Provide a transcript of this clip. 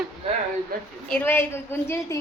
25 గుంజీలు.